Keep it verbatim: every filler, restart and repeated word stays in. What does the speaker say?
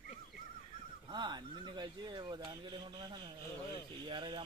అన్ని కలిసి దానికి చెయ్యారా.